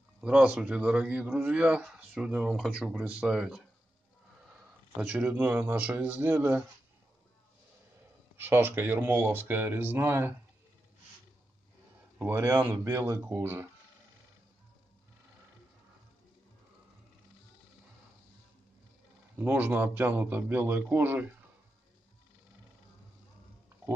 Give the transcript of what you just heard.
Здравствуйте, дорогие друзья! Сегодня вам хочу представить очередное наше изделие. Шашка ермоловская резная. Вариант в белой коже. Ножна обтянута белой кожей.